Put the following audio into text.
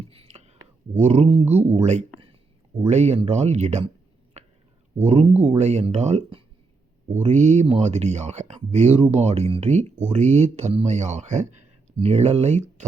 ஒருங்கு உளை, உளை என்றால் இடம், ஒருங்கு உளை என்றால் ஒரே மாதிரியாக, வேறுபாடின்றி ஒரே தன்மையாக நிழலை.